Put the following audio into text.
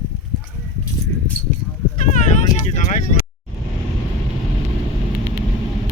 আমরা নিচে দাঁড়াই।